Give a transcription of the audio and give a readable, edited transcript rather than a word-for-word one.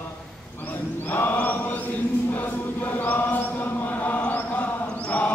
Punjab Sindh Gujarat Maratha.